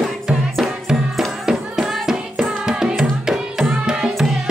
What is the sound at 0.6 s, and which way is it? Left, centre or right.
Music, centre.